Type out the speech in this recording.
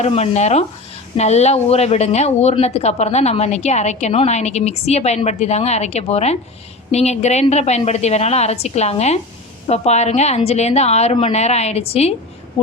மணி நேரம் நல்லா ஊற விடுங்க. ஊறினதுக்கு அப்புறம் தான் நம்ம இன்றைக்கி அரைக்கணும். நான் இன்றைக்கி மிக்சியை பயன்படுத்தி தாங்க அரைக்க போகிறேன். நீங்கள் கிரைண்டரை பயன்படுத்தி வேணாலும் அரைச்சிக்கலாங்க. இப்போ பாருங்கள், 5லேருந்து 6 மணி நேரம் ஆயிடுச்சு.